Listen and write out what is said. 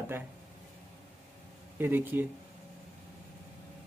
है। ये देखिए।